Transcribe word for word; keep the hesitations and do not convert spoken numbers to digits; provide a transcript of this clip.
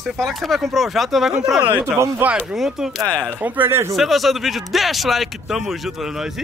Você fala que você vai comprar o jato, vai comprar junto, então. Vamos vai junto. Já era. Vamos perder junto. Se você gostou do vídeo, deixa o like, tamo junto pra nós.